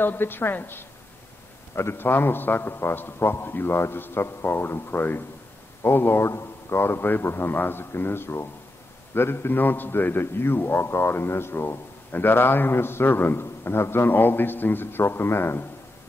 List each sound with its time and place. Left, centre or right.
0.0 s a man's voice: left